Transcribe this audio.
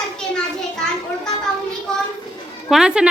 सारखे माझे कान, ओळखा पाहू मी कोण? कोणाचं?